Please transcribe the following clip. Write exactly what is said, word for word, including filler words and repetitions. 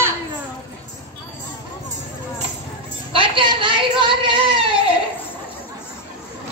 कटे जाई रो रे?